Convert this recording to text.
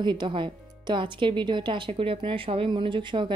হয়। তো আজকের ভিডিওটা আশা করি আপনারা সবাই মনোযোগ সহকারে।